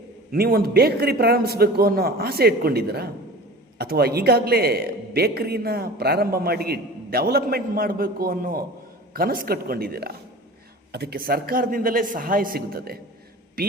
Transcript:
ನೀವೊಂದು ಬೇಕರಿ ಪ್ರಾರಂಭಿಸಬೇಕು ಅನ್ನೋ ಆಸೆ ಇಟ್ಕೊಂಡಿದ್ದೀರಾ? ಅಥವಾ ಈಗಾಗಲೇ ಬೇಕರಿನ ಪ್ರಾರಂಭ ಮಾಡಿ ಡೆವಲಪ್ಮೆಂಟ್ ಮಾಡಬೇಕು ಅನ್ನೋ ಕನಸು ಕಟ್ಕೊಂಡಿದ್ದೀರಾ? ಅದಕ್ಕೆ ಸರ್ಕಾರದಿಂದಲೇ ಸಹಾಯ ಸಿಗುತ್ತದೆ.